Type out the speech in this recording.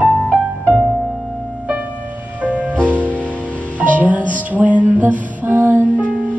Just when the fun.